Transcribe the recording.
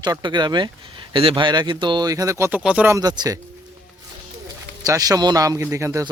চট্টগ্রামে। এই যে ভাইরা কিন্তু এখানে কত কত আম যাচ্ছে, 400 মণ আম কিন্তু এখান থেকে।